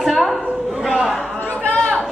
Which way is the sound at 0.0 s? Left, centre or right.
Centre.